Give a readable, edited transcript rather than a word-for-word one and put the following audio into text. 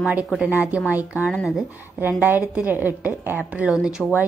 മണിക്കുട്ടൻ ആദ്യമായി കാണുന്നത് 2008 ഏപ്രിൽ 1 ചൊവ്വാഴ്ച.